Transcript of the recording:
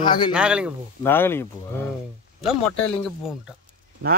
நாகலிங்க பூ. நாகலிங்க பூ. இதான் மொட்டை லிங்க பூன்ட்டான்.